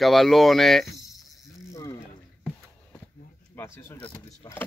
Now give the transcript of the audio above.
Cavallone. Basta, io sono già soddisfatto.